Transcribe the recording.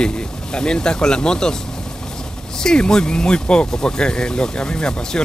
¿También estás con las motos? Sí, muy, muy poco, porque lo que a mí me apasiona.